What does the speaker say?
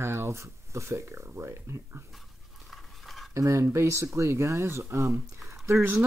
Have the figure right here. And then basically, guys, there's